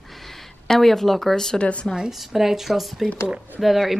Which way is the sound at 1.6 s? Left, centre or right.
Left.